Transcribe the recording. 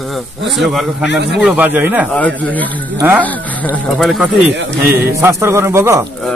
यो घरको खानदान बुढो बाजे होइन? तपाईँले कति शास्त्र गर्नुभएको?